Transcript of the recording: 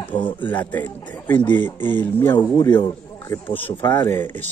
Po' latente. Quindi il mio augurio che posso fare è